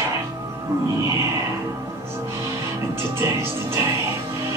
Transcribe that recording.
Yes. And today's the day.